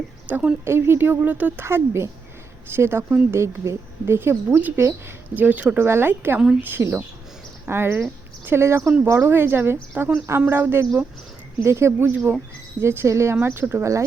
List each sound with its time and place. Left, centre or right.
0.3 s a woman's voice: right
1.6 s a woman's voice: right
3.4 s speech: right
4.0 s a woman's voice: right
5.8 s a woman's voice: right
12.1 s a woman's voice: right
12.8 s a woman's voice: right